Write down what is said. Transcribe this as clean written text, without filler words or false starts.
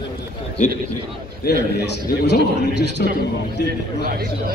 There it is. It was on. It just took a moment, didn't it? Right. So.